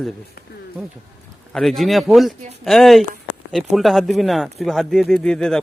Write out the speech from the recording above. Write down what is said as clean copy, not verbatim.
দেবে, বুঝেছো? আর এই জিনিয়া ফুল, এই ফুলটা হাত দিবি না, তুই হাত দিয়ে দিয়ে দিয়ে দিয়ে।